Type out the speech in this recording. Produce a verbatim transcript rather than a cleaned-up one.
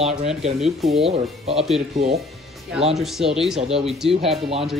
Lot rent, got a new pool or updated pool, Yeah. laundry facilities, although we do have the laundry.